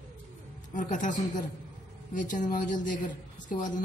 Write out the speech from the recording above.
और कथा सुनकर वे चंद्रमा को जल देकर उसके बाद।